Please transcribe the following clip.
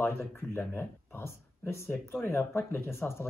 Buğdayda külleme, pas ve septoria yaprak lekesi hastalıkları.